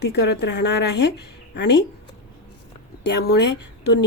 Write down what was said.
करत राहणार आहे आणि त्यामुळे तो.